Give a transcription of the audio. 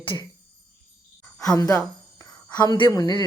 ഹംദ ഹംദയെ മുന്നിൽ.